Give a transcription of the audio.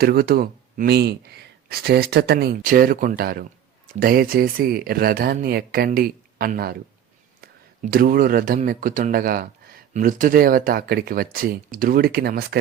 తిరుగుతూ మీ శ్రేష్టతని చేరుకుంటారు. దయచేసి రథాన్ని ఎక్కండి అన్నారు. ధ్రువుడు రథం ఎక్కుతుండగా మృత్యుదేవత అక్కడికి వచ్చి ధ్రువుడికి నమస్కరించింది.